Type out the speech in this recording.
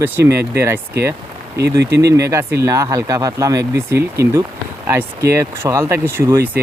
বেশি মেঘ দের আজকে। এই 2-3 দিন মেঘ আসিল না, হালকা পাতলা মেঘ দিছিল, কিন্তু আজকে সকাল থেকে শুরু হয়েছে।